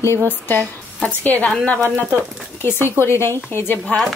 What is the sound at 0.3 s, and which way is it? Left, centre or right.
Speech, left.